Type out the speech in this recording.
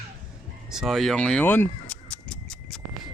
Sayang yun.